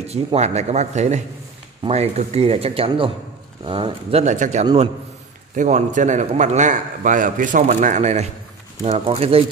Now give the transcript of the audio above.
Chí quạt này các bác thấy này, may cực kỳ là chắc chắn rồi. Đó, rất là chắc chắn luôn. Thế còn trên này là có mặt nạ, và ở phía sau mặt nạ này này là có cái dây.